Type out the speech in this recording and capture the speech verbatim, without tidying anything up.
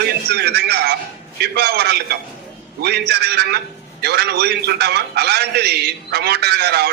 ఊహించిన విధంగా FIFA world cup ఊహించారు ఎవరన్నా? ఎవరన్నా ఊహించుంటామా? అలాంటిది ప్రమోటర్ గా రావడం.